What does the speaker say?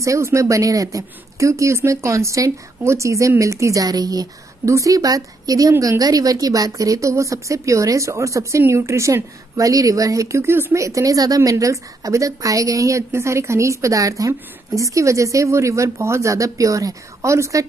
है उसमें बने रहते हैं, क्योंकि उसमें कांस्टेंट वो चीज़ें मिलती जा रही है। दूसरी बात, यदि हम गंगा रिवर की बात करें तो वो सबसे प्योरेस्ट और सबसे न्यूट्रिशन वाली रिवर है, क्योंकि उसमें इतने ज़्यादा मिनरल्स अभी तक पाए गए हैं या इतने सारे खनिज पदार्थ हैं जिसकी वजह से वो रिवर बहुत ज़्यादा प्योर है और उसका।